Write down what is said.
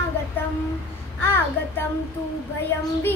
आगतं आगतं तु भयं।